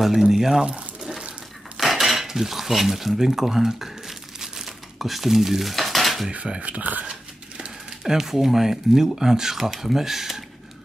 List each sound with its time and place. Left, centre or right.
0.0 s speech: centre
1.8 s cutlery: centre
4.4 s dishes: centre
6.3 s speech: right
8.0 s speech: centre